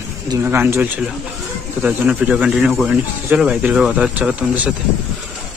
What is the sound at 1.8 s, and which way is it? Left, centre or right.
Speech, centre.